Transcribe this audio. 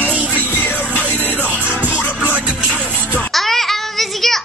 Movie, yeah, rated R. Put up like a trap star. Alright, I'm a busy girl.